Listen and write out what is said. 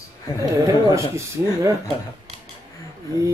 É, eu acho que sim, né? E